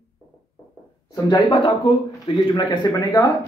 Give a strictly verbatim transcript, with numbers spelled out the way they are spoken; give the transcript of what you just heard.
समझाई बात आपको? तो ये जुमला कैसे बनेगा?